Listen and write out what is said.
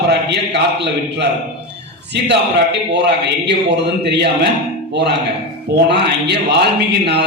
பிராட்டிய காட்டுல விட்டுறாரு. சீதா பிராட்டி போறாங்க, எங்கே போறதுன்னு தெரியாம போறாங்க. போனா அங்கே வால்மீகி.